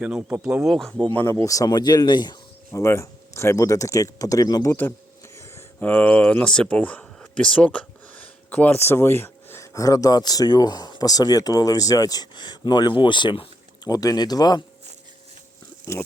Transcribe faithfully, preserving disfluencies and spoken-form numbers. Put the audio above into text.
Кинув поплавок, бо в мене був самодільний, але хай буде таке, як потрібно бути. Е, насипав пісок кварцевий, градацію посоветували взяти нуль вісім, один і два.